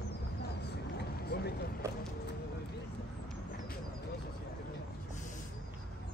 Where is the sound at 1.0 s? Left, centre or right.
Left.